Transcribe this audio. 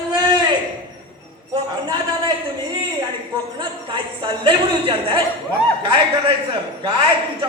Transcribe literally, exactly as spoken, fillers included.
चाललंय? कोकणात आलाय तुम्ही आणि कोकणात काय चाललंय म्हणून विचारताय? मग काय करायचं काय तुमच्या?